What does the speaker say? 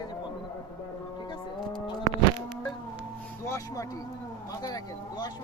KG ফলন, ঠিক আছে? দোআঁশ মাটি মাথায় রাখেন, দোআঁশ।